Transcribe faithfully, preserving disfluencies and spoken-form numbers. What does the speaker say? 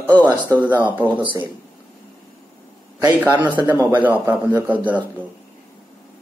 अवास्तव त्याचा वापर होत असेल, काही कारण नसताना त्या मोबाईलचा वापर आपण जर करत जर असलो.